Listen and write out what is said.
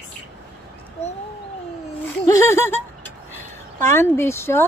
Pandesyo.